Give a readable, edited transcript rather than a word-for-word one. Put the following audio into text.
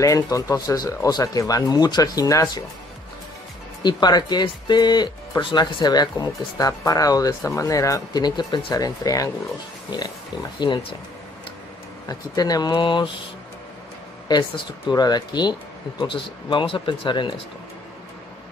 Lento, entonces, o sea que van mucho al gimnasio. Y para que este personaje se vea como que está parado de esta manera, tienen que pensar en triángulos. Miren, imagínense. Aquí tenemos esta estructura de aquí. Entonces vamos a pensar en esto.